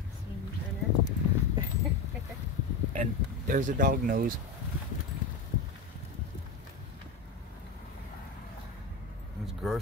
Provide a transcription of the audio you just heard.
Turner. And there's a dog nose. It's gross.